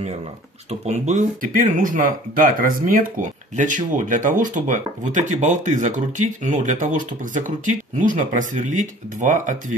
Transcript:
Примерно, чтобы он был. Теперь нужно дать разметку. Для чего? Для того, чтобы вот эти болты закрутить. Но для того, чтобы их закрутить, нужно просверлить два отверстия.